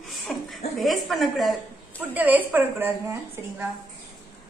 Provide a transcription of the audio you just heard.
Waste பண்ணக்கூடாது, ஃபுட்டை waste பண்ணக்கூடாதுங்க, சரிங்களா?